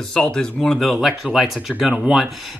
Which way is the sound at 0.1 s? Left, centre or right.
Centre.